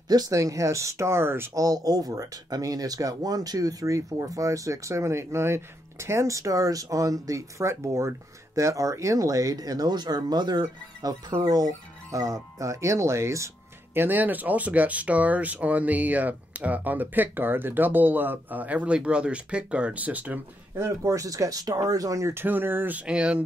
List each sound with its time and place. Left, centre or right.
0.1 s speech: right
1.5 s speech: right
13.9 s speech: right
20.8 s speech: right
22.3 s speech: right
23.0 s speech: centre